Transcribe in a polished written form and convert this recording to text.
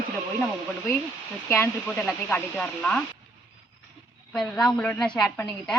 போய் நம்ம கொண்டு போய் ஸ்கேன் ரிப்போர்ட் எல்லாத்தையும் காட்டிட்டு வரலாம். இப்போ இதுதான் உங்களோட நான் ஷேர் பண்ணிக்கிட்டேன்.